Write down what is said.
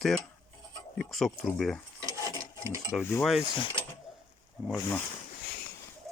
Тир і кусок труби. Воно сюди вдівається. Можна.